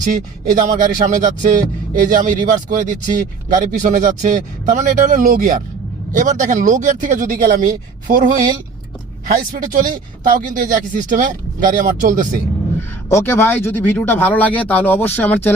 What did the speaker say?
এই যে আমার গাড়ি সামনে যাচ্ছে, এই যে আমি রিভার্স করে দিচ্ছি, গাড়ি পিছনে যাচ্ছে, তার মানে এটা হলো লো গিয়ার। এবার দেখেন লো গিয়ার থেকে যদি গেলে আমি four wheel high স্পিডে চলি, তাও কিন্তু এই যে একই সিস্টেমে গাড়ি আমার চলতেছে। ওকে ভাই, যদি ভিডিওটা ভালো লাগে তাহলে অবশ্যই আমার চ্যানেল।